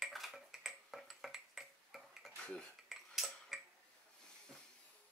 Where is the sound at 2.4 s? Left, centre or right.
Centre.